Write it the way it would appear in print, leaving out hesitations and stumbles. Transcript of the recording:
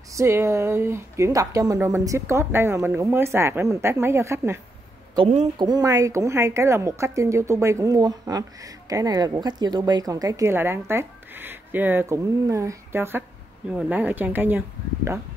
Chuyển cọc cho mình rồi mình ship code. Đây mà mình cũng mới sạc để mình test máy cho khách nè. Cũng may cũng hay cái là một khách trên YouTube cũng mua. Cái này là của khách YouTube, còn cái kia là đang test cũng cho khách nhưng mình bán ở trang cá nhân đó.